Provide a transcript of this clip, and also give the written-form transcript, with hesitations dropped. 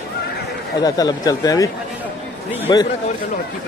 अच्छा चल अभी चलते हैं अभी। नहीं, पूरा कवर कर लो।